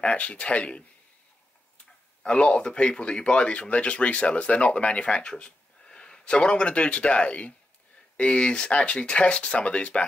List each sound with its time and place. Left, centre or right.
0.0 s speech: left
2.2 s speech: centre